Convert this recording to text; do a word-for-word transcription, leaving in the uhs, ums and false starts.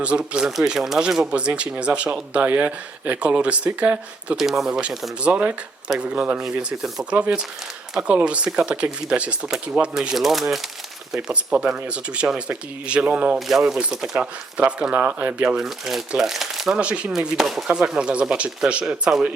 Wzór prezentuje się na żywo, bo zdjęcie nie zawsze oddaje kolorystykę. Tutaj mamy właśnie ten wzorek, tak wygląda mniej więcej ten pokrowiec, a kolorystyka, tak jak widać, jest to taki ładny zielony. Tutaj pod spodem jest oczywiście, on jest taki zielono-biały, bo jest to taka trawka na białym tle. Na naszych innych wideopokazach można zobaczyć też cały